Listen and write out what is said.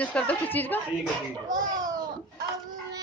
करते हो किस चीज का? ठीक है, ठीक है।